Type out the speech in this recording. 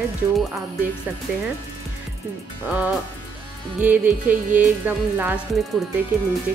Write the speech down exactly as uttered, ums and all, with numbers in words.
जो आप देख सकते हैं। आ, ये देखिए, ये एकदम लास्ट में कुर्ते के नीचे।